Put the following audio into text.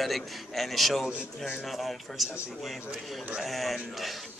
And it showed during the first half of the game. And.